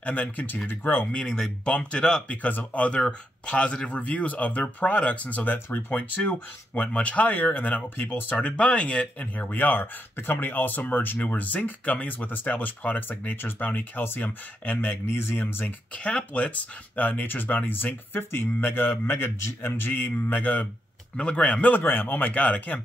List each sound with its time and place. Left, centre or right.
0.0 s speech: left
1.1 s speech: centre
2.4 s speech: left
5.7 s speech: left
5.9 s speech: left
9.2 s speech: left
13.4 s speech: left
16.0 s speech: left
21.2 s speech: left
21.7 s speech: left